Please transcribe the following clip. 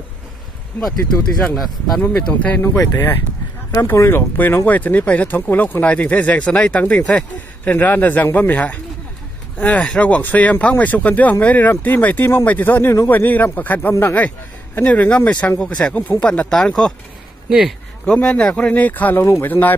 Kumna titu tizangna taanv bammei tuang the nunc guay tei hei. Ram Pungringlong pui nunc guay tei ni mpeyna thuanc kulou khang nai ding the, zaeng chanei tang ding the. Ryanrana zang bammei hei. Ravguangc suaihiam phangmei sw kan diu, mei rui ramh tiimei tii makmei ti thu aniu nunc guay ni ramh kakhat bam nang e. Aniu rui ngammei sang khou kasaek kum phungc patna taanv khou. Ni, government na khou rui ni khalou nuhmei ta nai.